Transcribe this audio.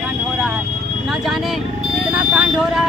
कांड हो रहा है, न जाने कितना कांड हो रहा है।